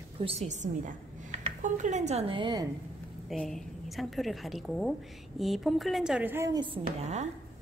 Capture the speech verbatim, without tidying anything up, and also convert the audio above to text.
볼 수 있습니다. 폼 클렌저는 네, 상표를 가리고 이 폼 클렌저를 사용했습니다.